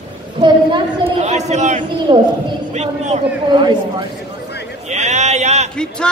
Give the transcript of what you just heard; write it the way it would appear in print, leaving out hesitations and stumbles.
Could Natalie Silos please come to the podium? Yeah. Keep